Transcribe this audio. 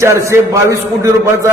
422 कोटी रुपयाचा.